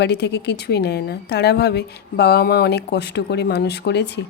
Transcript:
বাড়ি থেকে কিছুই নেয় না। তারা ভাবে বাবা মা অনেক কষ্ট করে মানুষ করেছি।